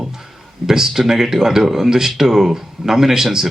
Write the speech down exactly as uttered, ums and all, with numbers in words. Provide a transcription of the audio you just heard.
Best negative, ಅದು ಒಂದಿಷ್ಟು nominations.